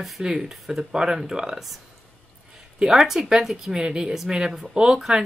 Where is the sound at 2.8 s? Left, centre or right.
Centre.